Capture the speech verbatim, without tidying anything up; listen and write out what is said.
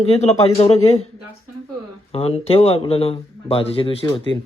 घे, तुला पाहिजे तेवढं घे. जास्त नको. आणि ठेव आपलं ना, भाजीच्या दिवशी होतील.